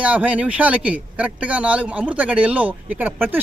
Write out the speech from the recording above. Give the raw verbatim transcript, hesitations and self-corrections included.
యాభై నిమిషాలకి కరెక్ట్గా నాలుగు అమృత గడియల్లో ఇక్కడ ప్రతిష్ఠ.